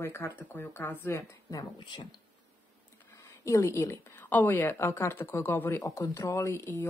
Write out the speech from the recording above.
Je karta koja ukazuje nemoguće. Ili, ili. Ovo je karta koja govori o kontroli i